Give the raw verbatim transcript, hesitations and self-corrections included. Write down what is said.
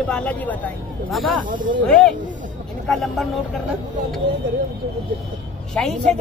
बालाजी बताएंगे। बाबा ए, इनका number note करना सही से।